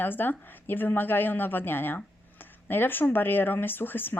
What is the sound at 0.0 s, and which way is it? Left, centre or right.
Speech, left.